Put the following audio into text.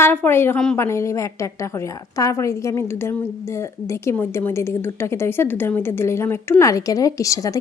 তারপরে এইরকম বানাই নিবা একটা একটা করিয়া। তারপরে এদিকে আমি দুধের মধ্যে দেখি মধ্যে মধ্যে এদিকে দুধটা খেতে হয়েছে, দুধের মধ্যে দিলাম একটু নারিকেলের কিসা, যাতে।